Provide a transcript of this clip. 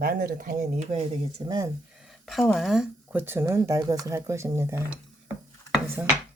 마늘은 당연히 익어야 되겠지만 파와 고추는 날것을 할 것입니다. 그래서.